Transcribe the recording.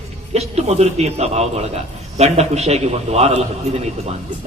ಎಷ್ಟು ಮಧುರತೆ ಇತ್ತ ಭಾವದೊಳಗ. ಗಂಡ ಖುಷಿಯಾಗಿ ಒಂದು ವಾರ ಅಲ್ಲ 15 ದಿನ ಇದ್ದು ಬಾ ಅಂತಿದ್ದ.